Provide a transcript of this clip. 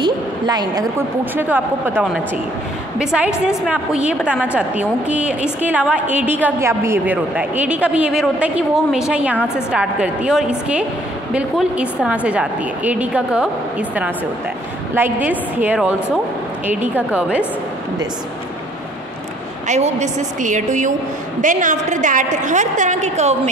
Line. अगर कोई पूछ ले तो आपको पता होना चाहिए। बिसाइड्स this मैं आपको ये बताना चाहती हूँ कि इसके अलावा एडी का क्या बिहेवियर होता है। एडी का बिहेवियर होता है कि वो हमेशा यहाँ से स्टार्ट करती है और इसके बिल्कुल इस तरह से जाती है। एडी का कर्व इस तरह से होता है, like this here also AD का curve is this. I hope this is clear to you. Then after that हर तरह के कर्व में।